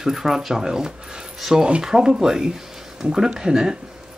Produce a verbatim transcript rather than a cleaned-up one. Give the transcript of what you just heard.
Fragile. So I'm probably, I'm gonna pin it.